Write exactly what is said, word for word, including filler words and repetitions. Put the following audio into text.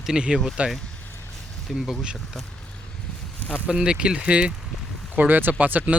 पद्धतीने हे होत आहे, तुम्ही बघू शकता. आपण देखील हे खोडव्याचं पाचट न.